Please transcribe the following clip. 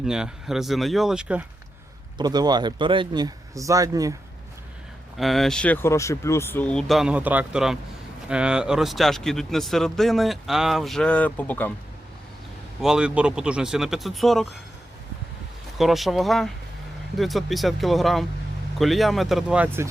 Резина йолочка, противаги передні, задні. Ще хороший плюс у даного трактора. Розтяжки йдуть не з середини, а вже по бокам. Вал відбору потужності на 540. Хороша вага 950 кг, колія 1,20 м.